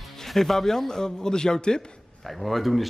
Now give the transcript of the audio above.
Hey Fabian, wat is jouw tip? Kijk, wat wij doen is